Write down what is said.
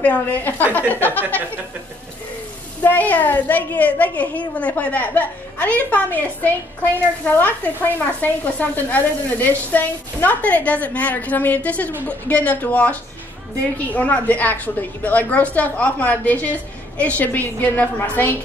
Found it. They get heated when they play that. But I need to find me a sink cleaner because I like to clean my sink with something other than the dish thing. Not that it doesn't matter, because if this is good enough to wash dookie, or not the actual dookie, but gross stuff off my dishes, it should be good enough for my sink.